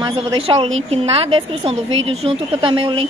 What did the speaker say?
Mas eu vou deixar o link na descrição do vídeo, junto com também o link